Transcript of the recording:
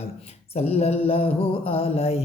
সাল্লাল্লাহু আলাইহি।